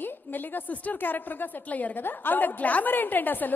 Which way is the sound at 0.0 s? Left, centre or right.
Left.